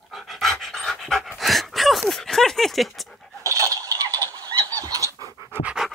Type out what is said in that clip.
No, don't hit it.